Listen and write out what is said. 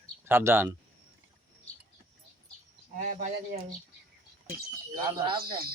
সাবধান। হ্যাঁ, বাজারে যাবে।